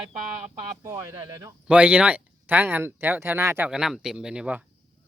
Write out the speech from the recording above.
ปลา ปลาปล่อยได้แล้วเนาะ บ่ ไอ้กี้น้อย ทางอันแถวนาเจ้าก็น้ำเต็มแบบนี้บ่?